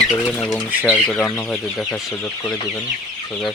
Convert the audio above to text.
করবেন এবং শেয়ার করে অন্য ভাইদের দেখার সুযোগ করে দিবেন। তো।